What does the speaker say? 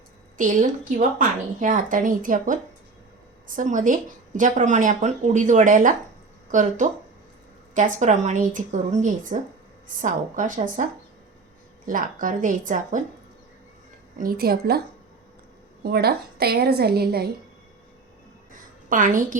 तेल किंवा पाणी ह्या हाताने इथे आपण असं मध्ये ज्याप्रमाणे आपण उडीद वड्याला करतो त्याचप्रमाणे इथे करून घ्यायचं. सावकाश असा आकार द्यायचा आपण आणि इथे आपला वडा तयार झालेला आहे. पाणी.